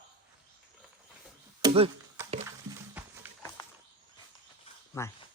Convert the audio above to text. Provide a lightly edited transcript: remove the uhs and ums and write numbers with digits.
เฮ้ย ไม่